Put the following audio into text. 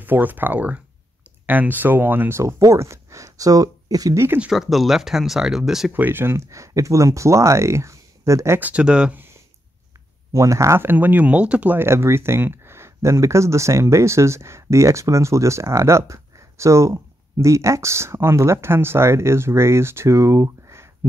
Fourth power, and so on and so forth. So if you deconstruct the left-hand side of this equation, it will imply that x to the 1/2, and when you multiply everything, then because of the same bases, the exponents will just add up. So the x on the left-hand side is raised to